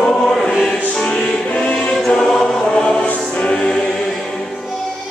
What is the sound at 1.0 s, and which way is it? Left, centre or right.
Music, centre.